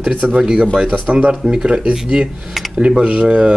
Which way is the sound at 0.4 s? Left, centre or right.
Centre.